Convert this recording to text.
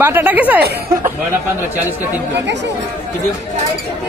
बटाटा कसा आहे? बटाटा 15, 40 का 3 किलो. किती?